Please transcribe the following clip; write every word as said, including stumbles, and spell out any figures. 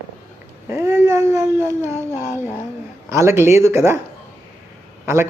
వాళ్ళకి లేదు కదా, వాళ్ళకి.